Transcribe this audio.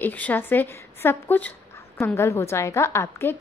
इच्छा से सब कुछ मंगल हो जाएगा आपके।